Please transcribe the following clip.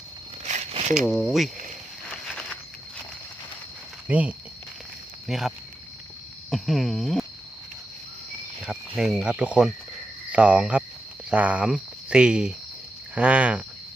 โอ้ย นี่ นี่ครับ อื้อหือ นี่ครับหนึ่งครับทุกคน สองครับสามสี่ ห้า